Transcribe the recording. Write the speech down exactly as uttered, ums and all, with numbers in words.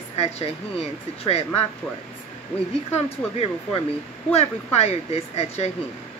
At your hand to tread my courts? When ye come to appear before me, who have required this at your hand?